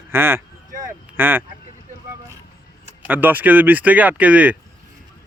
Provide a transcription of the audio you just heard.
হ্যাঁ হ্যাঁ, 10 কেজি 20 থেকে 8 কেজি।